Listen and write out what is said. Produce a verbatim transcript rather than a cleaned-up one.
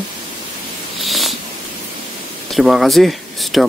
Terima kasih sudah.